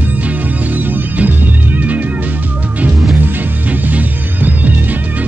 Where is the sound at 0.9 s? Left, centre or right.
Right.